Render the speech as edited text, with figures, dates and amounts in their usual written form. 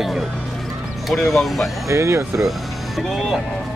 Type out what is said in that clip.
これはうまい。ええ匂いする。すごい。